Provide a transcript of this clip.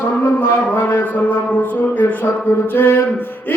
সাল্লাল্লাহু আলাইহি সাল্লাম রাসূল ইরশাদ করেছেন।